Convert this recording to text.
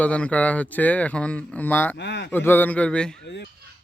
উদ্বোধন করা হচ্ছে এখন, মা উদ্বোধন করবে।